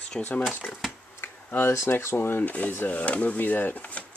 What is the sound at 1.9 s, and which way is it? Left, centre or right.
Speech, left.